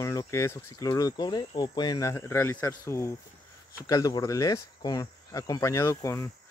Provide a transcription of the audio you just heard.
lo que es oxicloruro de cobre, o pueden realizar su caldo bordelés acompañado con